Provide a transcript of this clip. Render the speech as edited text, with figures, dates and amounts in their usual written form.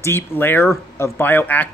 Deep layer of bioactive.